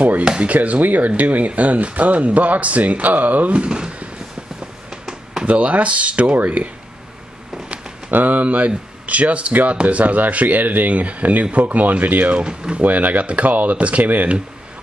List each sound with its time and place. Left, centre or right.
0.2 s speech: centre
0.5 s speech: right
3.5 s speech: right
5.4 s speech: right
8.1 s speech: right
9.5 s speech: right
9.8 s speech: right
12.4 s speech: right
12.8 s speech: right